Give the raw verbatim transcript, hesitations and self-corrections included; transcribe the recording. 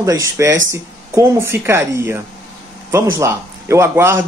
Da espécie, como ficaria? Vamos lá, eu aguardo.